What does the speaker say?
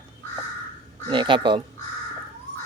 นี่ครับผม